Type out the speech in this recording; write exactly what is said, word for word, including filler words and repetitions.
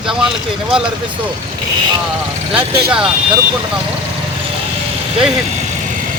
జవాన్లకి నివాళులు అర్పిస్తూ ఆ, బ్లాక్ డేగా జరుపుకుంటున్నాము. జై హింద్.